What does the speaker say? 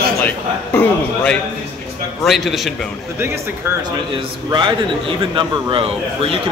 Like, boom, right into the shin bone. The biggest encouragement is ride in an even number row where you can